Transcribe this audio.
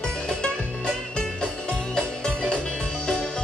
(no speech)